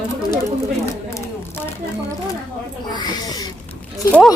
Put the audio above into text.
ও।